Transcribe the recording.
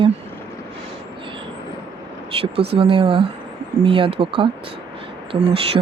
Що позвонила мій адвокат, тому що.